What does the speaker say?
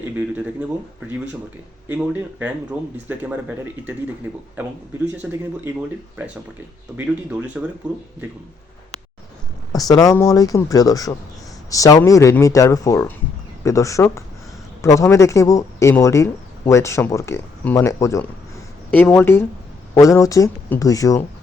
এই ভিডিওতে দেখে নেব রিভিউ সম্পর্কে, এই মোবাইলটির RAM, ROM, display, camera, battery ইত্যাদি দেখে নেব এবং ভিডিও শেষে দেখে নেব এই মোবাইলটির প্রাইস সম্পর্কে। তো ভিডিওটি ধৈর্য সহকারে পুরো দেখুন। আসসালামু আলাইকুম প্রিয় দর্শক, Xiaomi Redmi Turbo 4। প্রিয় দর্শক, প্রথমে দেখে নেব এই মোবাইলটির ওয়েট সম্পর্কে, মানে ওজন। এই মোবাইলটির ওজন হচ্ছে 200।